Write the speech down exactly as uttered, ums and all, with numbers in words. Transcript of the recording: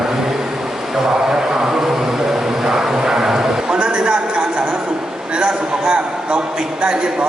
นี้จังหวัดได้ความร่วมมือและสนับสนุนจากองค์การมหาชน เพราะฉะนั้นในด้านการสาธารณสุขในด้านสุขภาพเราปิดได้เรียบร้อย